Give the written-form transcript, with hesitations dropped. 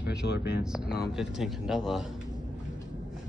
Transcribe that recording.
Special pants and on 15 candela.